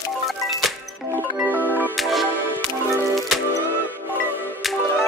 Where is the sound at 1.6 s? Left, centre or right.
Left.